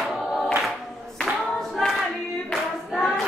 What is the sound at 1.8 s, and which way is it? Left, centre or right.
Choir, centre.